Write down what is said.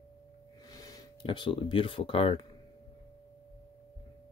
Absolutely beautiful card.